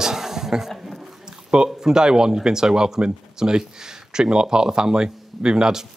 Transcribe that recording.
But from day one, you've been so welcoming to me, treat me like part of the family. We've even had